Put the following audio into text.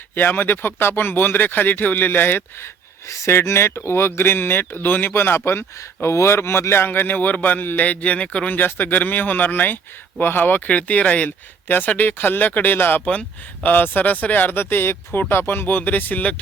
यामध्ये फक्त आपण बोंद्रे खाली ठेवलेले आहेत. शेडनेट व ग्रीन नेट दोन्ही पण आपण वर मधल्या अंगाने वर बांधलेले आहेत, जेणेकरून जास्त गरमी होणार नाही व हवा खेळती राहील. त्यासाठी खाल्ल्या कडेला आपण सरासरी अर्धा ते 1 फूट आपण बोंद्रे शिल्लक.